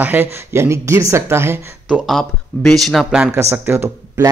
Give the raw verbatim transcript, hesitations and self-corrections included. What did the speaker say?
है, यानी गिर सकता है, तो आप बेचना प्लान कर सकते हो। तो प्लान।